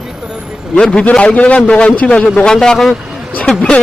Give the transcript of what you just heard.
এর ভিতরে বাইকের এখানে দোকান ছিল, সে দোকানটা এখন সে।